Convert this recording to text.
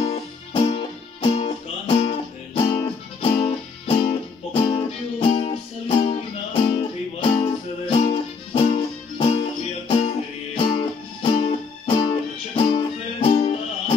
Buscando un hotel. Un poco nervioso, se le imaginaba que iba a suceder. Sabía que sería la noche perfecta.